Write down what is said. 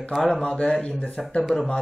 காலமாக இந்த செப்டம்பர்